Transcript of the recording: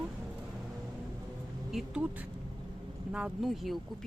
І тут на одну гілку.